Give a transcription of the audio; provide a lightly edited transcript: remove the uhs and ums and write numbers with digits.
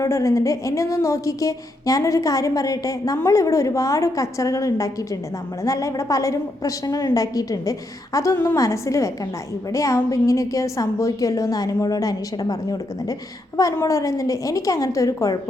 പറയുന്നുണ്ട്, എന്നെ ഒന്ന് നോക്കിക്കേ, ഞാനൊരു കാര്യം പറയട്ടെ, നമ്മളിവിടെ ഒരുപാട് കച്ചറകൾ ഉണ്ടാക്കിയിട്ടുണ്ട്, നമ്മൾ നല്ല ഇവിടെ പലരും പ്രശ്നങ്ങൾ ഉണ്ടാക്കിയിട്ടുണ്ട്, അതൊന്നും മനസ്സിൽ വെക്കണ്ട, ഇവിടെ ആകുമ്പോൾ ഇങ്ങനെയൊക്കെ സംഭവിക്കുമല്ലോ എന്ന് അനുമോളോട് അനീഷേട്ടൻ പറഞ്ഞു കൊടുക്കുന്നുണ്ട്. അപ്പോൾ അനുമോൾ പറയുന്നുണ്ട്, എനിക്ക് അങ്ങനത്തെ ഒരു കുഴപ്പം.